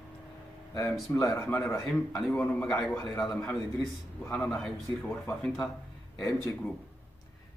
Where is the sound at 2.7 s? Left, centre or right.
Centre.